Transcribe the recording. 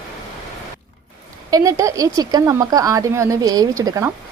എന്നിട്ട് ഈ ചിക്കൻ നമുക്ക് ആദ്യമേ ഒന്ന് വേവിച്ചെടുക്കണം.